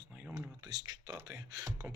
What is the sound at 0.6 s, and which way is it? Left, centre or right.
Speech, right.